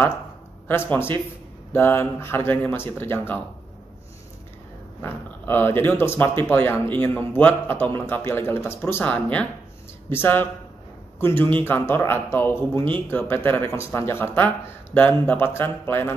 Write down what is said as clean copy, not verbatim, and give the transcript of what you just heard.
Responsif, dan harganya masih terjangkau. Nah, jadi untuk smart people yang ingin membuat atau melengkapi legalitas perusahaannya, bisa kunjungi kantor atau hubungi ke PT Rere Konsultan Jakarta dan dapatkan pelayanan.